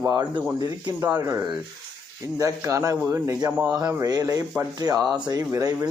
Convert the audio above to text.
வாழ்ந்து கொண்டிருக்கின்றார்கள். இந்த கனவு நிஜமாக வேலை பற்றி ஆசை விரைவில்.